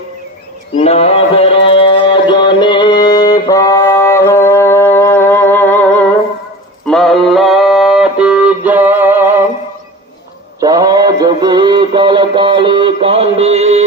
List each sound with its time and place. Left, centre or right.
0.8 s music: left; by 9.2 s centre
10.6 s synthetic singing: centre